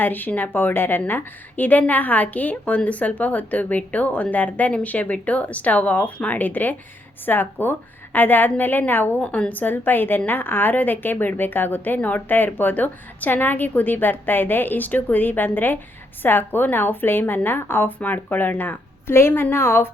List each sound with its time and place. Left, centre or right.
0.0 s a woman's voice: left